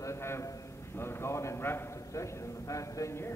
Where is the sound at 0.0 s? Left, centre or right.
Left.